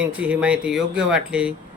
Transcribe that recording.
यांची ही माहिती योग्य वाटली.